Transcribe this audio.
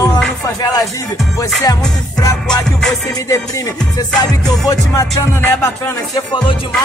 Lá no Favela Vive, você é muito fraco, aqui você me deprime. Cê sabe que eu vou te matando, né, bacana? Cê falou demais.